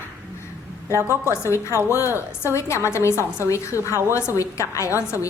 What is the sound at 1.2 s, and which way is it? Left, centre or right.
A woman's voice, left.